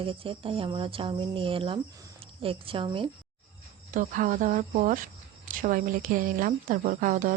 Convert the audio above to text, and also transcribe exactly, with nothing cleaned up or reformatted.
লেগেছে, তাই আমরা চাউমিন নিয়ে এলাম, এক চাউমিন। তো খাওয়া দাওয়ার পর সবাই মিলে খেয়ে নিলাম। তারপর খাওয়া দাওয়ার।